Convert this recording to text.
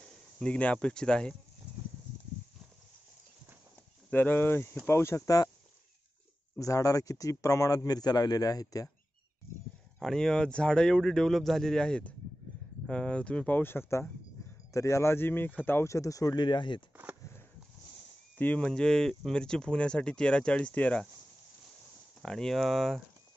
निघणे अपेक्षित आहे. तर हे पाहू शकता झाडाला किती प्रमाणात मिरच्या लागलेल्या आहेत त्या, आणि झाडं एवढी डेव्हलप झालेली आहेत, तुम्ही पाहू शकता. तर याला जी मी खत औषधं सोडलेली आहेत ती म्हणजे मिरची फुगण्यासाठी 13-40-13 आणि.